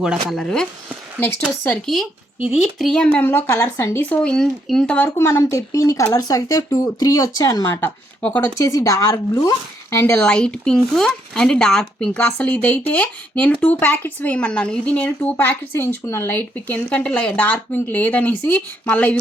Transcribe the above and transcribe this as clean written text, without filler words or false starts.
కూడా colour. Next వచ్చేసరికి ఇది 3 mmలో కలర్స్ అండి. సో ఇంతవరకు మనం తెప్పిని కలర్స్ అయితే 2 3 వచ్చాయన్నమాట. ఒకటి వచ్చేసి dark blue and light pink and dark pink. అసలు ఇదైతే నేను 2 ప్యాకెట్స్ వేయమన్నాను. ఇది నేను 2 ప్యాకెట్స్ వేయించుకున్నాను లైట్ పింక్, ఎందుకంటే డార్క్ పింక్ లేదనేసి మళ్ళీ ఇవి.